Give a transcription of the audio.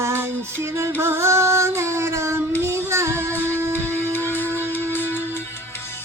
당신을 보내랍니다.